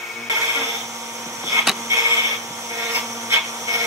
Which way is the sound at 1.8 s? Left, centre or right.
Right.